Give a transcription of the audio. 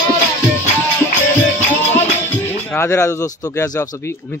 राधे राधे दोस्तों, कैसे हो आप सभी? उम्मीद।